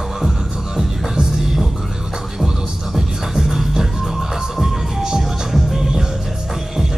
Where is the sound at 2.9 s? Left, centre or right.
Centre.